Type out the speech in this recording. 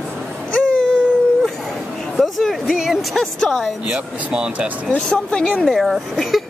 Ooh, those are the intestines. Yep, the small intestines. There's something in there.